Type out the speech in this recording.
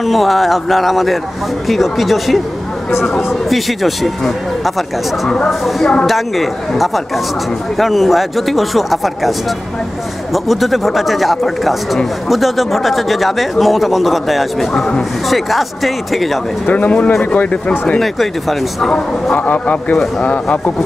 আপনার আমাদের কি কি যোশী, পিসি Joshi upper caste, ডাঙ্গে upper caste, কারণ Jyoti Basu upper caste, Buddhadeb Bhattacharya upper caste. Buddhadeb Bhattacharya যাবে, মমতা বন্দ্যোপাধ্যায় আসবে, সে কাস্টেই থেকে যাবে। तृणमूल में भी कोई डिफरेंस नहीं? नहीं, कोई डिफरेंस नहीं। आपको।